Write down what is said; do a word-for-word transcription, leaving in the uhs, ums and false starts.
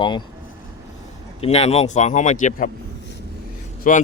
อง ทีมงานว่องสองเข้ามาเก็บครับ ส่วน